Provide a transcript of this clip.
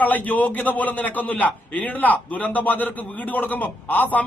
യോഗ്യത പോലും നിനക്കൊന്നുമില്ല. ഇനിയില്ല ദുരന്ത ബാധിതർക്ക് വീട് കൊടുക്കുമ്പോ ആ സമയം.